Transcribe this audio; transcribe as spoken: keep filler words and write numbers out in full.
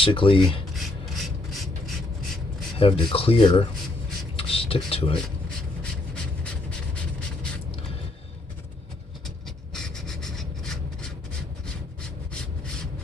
Basically have the clear stick to it.